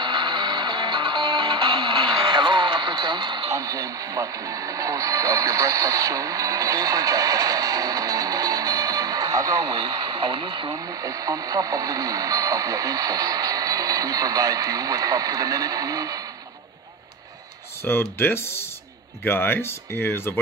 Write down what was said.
Hello, Africa. I'm James Buckley, host of your breakfast show, Daybreak Africa. As always, our newsroom is on top of the news of your interest. We provide you with up-to-the-minute news. So this, guys, is a